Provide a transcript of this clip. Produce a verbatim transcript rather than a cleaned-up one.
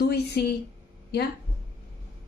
Tuisi, ¿ya?